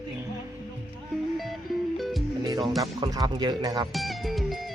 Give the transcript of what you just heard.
อันนี้รองรับค่อนข้างเยอะนะครับ